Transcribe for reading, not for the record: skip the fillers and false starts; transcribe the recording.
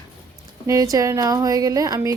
নেড়ে চেড়ে নেওয়া হয়ে গেলে আমি